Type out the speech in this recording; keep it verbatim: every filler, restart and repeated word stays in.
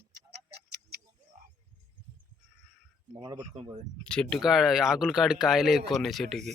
మమ్మల్ని పట్టుకొని పోయి. చెట్టు కాడ ఆకులు కాడి కాయలే ఎక్కువ ఉన్నాయి చెట్టుకి.